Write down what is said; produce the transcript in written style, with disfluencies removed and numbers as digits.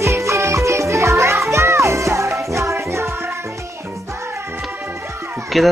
وبكده.